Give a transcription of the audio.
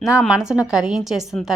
నా మనసును కరిగించేస్తుంది.